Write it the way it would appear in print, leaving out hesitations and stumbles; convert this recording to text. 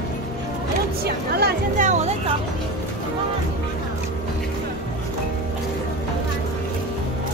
还要抢了啦！现在我在找。